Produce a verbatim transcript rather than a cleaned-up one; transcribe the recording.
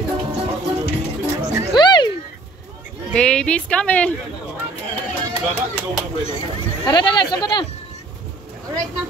Uy! Baby's coming. Tara, tara, sugod na. Alright na.